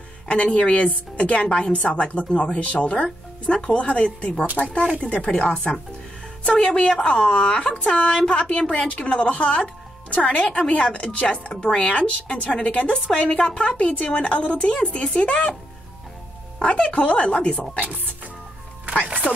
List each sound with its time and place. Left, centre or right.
0.3 s a woman's voice: left
16.6 s a woman's voice: left
19.2 s chopping: centre